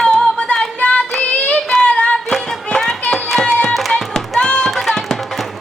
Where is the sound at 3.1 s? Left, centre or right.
Centre.